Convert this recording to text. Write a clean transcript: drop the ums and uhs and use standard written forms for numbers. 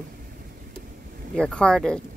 your car to